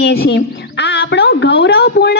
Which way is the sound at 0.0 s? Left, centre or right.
Left.